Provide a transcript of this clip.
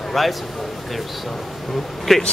Rice is there, so. Okay.